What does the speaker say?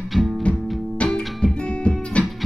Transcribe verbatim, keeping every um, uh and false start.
(no speech)